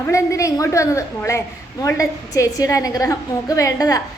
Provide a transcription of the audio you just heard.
അവളെന്തിനാ ഇങ്ങോട്ട് വന്നത്? മോളെ, മോളുടെ ചേച്ചിയുടെ അനുഗ്രഹം മോക്ക് വേണ്ടതാ.